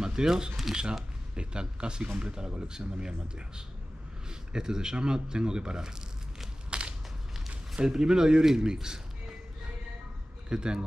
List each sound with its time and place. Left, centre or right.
0.0 s speech: centre
0.7 s speech: centre
1.3 s speech: right
6.7 s a sound: right
7.3 s speech: centre
10.5 s speech: right